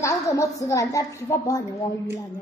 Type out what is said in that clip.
当时没吃个了，你在皮肤不好，你网鱼了。